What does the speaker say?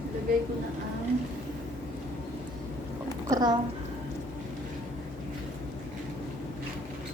Lagay ko na ang okra.